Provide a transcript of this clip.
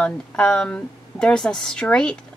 There's a straight